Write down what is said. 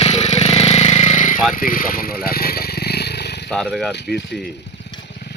కోరుకుంటున్నాను. పార్టీకి సంబంధం లేకుండా సారథి గారు బీసీ.